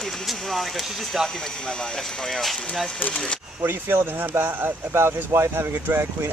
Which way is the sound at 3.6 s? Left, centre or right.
Right.